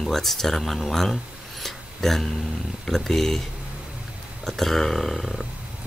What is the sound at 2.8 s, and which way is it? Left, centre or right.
Speech, centre.